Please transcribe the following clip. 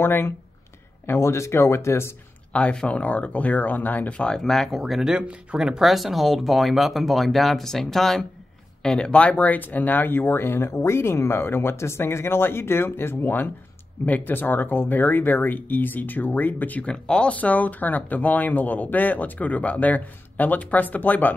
Morning, and we'll just go with this iPhone article here on 9to5Mac. What we're going to do is we're going to press and hold volume up and volume down at the same time, and it vibrates, and now you are in reading mode. And what this thing is going to let you do is, one, make this article very, very easy to read, but you can also turn up the volume a little bit. Let's go to about there, and let's press the play button.